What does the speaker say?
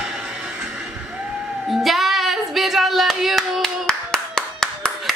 Yes, bitch, I love you.